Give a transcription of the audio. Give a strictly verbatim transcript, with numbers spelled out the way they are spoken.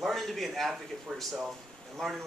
Learning to be an advocate for yourself and learning.